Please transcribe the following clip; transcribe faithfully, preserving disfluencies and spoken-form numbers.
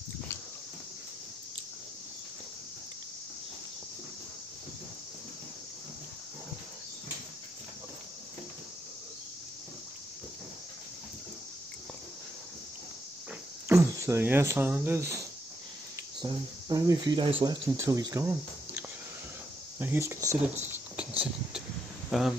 So yes, Highlanders. So only a few days left until he's gone. And he's considered considered um.